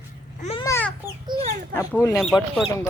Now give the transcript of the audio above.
అమ్మమ్మ, కుక్క. ఆ పూలు నేను పట్టుకోవడం.